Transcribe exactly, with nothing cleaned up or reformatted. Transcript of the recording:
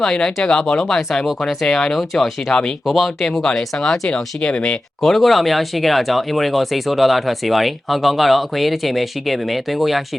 မှာ United ကဘောလုံးပိုင်ဆိုင်မှုခုနစ်ဆယ်ရာခိုင်နှုန်းကျော်ရှိထားပြီးဂိုးပေါက်တည့်မှုကလည်းဆယ့်ငါးကြိမ်တောင်ရှိခဲ့ပေမဲ့ဂိုးတဂိုးတောင်မရရှိခဲ့တာကြောင့်အီမိုရင်ကိုစိတ်ဆိုးဒေါသထွက်စေပါတယ်။ဟောင်ကောင်ကတော့အခွင့်အရေးတစ်ကြိမ်ပဲရှိခဲ့ပေမဲ့သွင်းဂိုးရရှိ